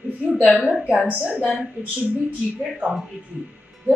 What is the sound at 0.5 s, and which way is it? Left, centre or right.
Speech, centre.